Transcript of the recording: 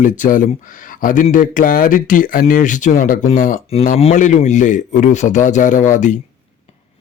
വിളിച്ചാലും അതിന്റെ ക്ലാരിറ്റി അന്വേഷിച്ചു നടക്കുന്ന നമ്മളിലുമില്ലേ ഒരു സദാചാരവാദി?